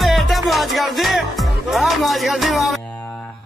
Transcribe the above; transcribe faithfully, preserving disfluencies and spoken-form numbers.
बेटा मौज कर दी, हाँ मौज कर दी।